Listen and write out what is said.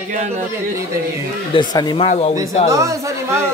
Desanimado, agüitado. No, desanimado.